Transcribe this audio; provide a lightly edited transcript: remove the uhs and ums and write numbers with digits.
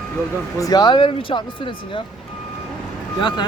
Yoldan Sigara verin bir çarpı süresin ya. Ya.